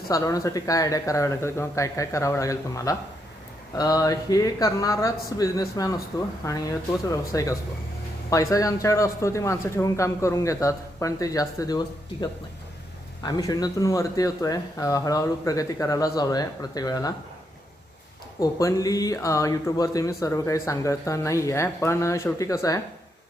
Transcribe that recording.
चालवण्यासाठी काय आयडिया कराव्या लागेल किंवा काय काय करावं लागेल तुम्हाला, हे करणाराच बिझनेसमॅन असतो आणि तोच व्यावसायिक असतो. पैसा ज्यांच्याकडे असतो ते माणसं ठेवून काम करून घेतात, पण ते जास्त दिवस टिकत नाही. आम्ही शून्यातून वरती येतो आहे, हळूहळू प्रगती करायला चालू आहे. प्रत्येक वेळेला ओपनली यूट्यूबवरती मी सर्व काही सांगत नाही आहे, पण शेवटी कसं आहे.